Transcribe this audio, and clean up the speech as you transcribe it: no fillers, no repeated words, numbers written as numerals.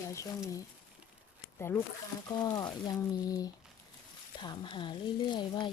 แล้วช่วงนี้ แต่ลูกค้าก็ยังมี ถามหาเรื่อยๆว่า